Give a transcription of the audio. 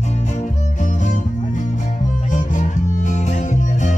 (no speech)